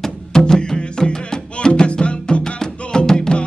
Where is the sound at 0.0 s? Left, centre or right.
Centre.